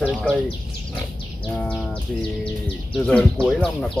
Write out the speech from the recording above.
Cây thì từ giờ đến cuối năm là.